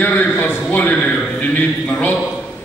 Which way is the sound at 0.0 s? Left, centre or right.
Left.